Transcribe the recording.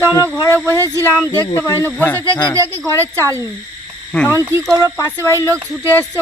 তো আমরা ঘরে বসেছিলাম, দেখতে পাইনি, বসে থেকে দেখি ঘরের চাল নেই। তখন কি করবো, পাশে বাড়ির লোক ছুটে এসছে।